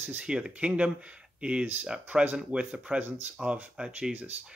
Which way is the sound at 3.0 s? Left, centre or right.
Right.